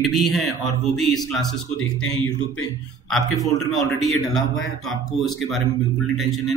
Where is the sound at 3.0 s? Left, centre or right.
Centre.